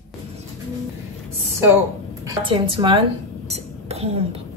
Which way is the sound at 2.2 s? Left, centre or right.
Centre.